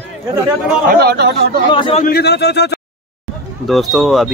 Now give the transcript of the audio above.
आशीर्वाद मिल गया, चलो चलो चलो। दोस्तों अभी।